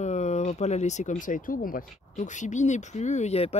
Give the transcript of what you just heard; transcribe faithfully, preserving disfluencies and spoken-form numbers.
On va pas la laisser comme ça et tout. Bon bref. Donc Phoebe n'est plus, il n'y avait pas.